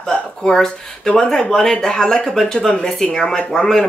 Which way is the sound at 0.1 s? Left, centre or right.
Centre.